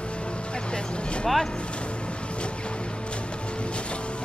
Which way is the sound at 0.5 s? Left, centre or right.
Left.